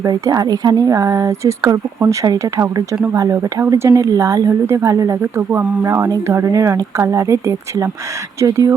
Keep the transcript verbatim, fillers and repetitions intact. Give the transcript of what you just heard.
বাড়িতে। আর এখানে চুজ করব কোন শাড়িটা ঠাকুরের জন্য ভালো হবে। ঠাকুরের জন্য লাল হলুদে ভালো লাগে, তবু আমরা অনেক ধরনের অনেক কালারে দেখছিলাম, যদিও।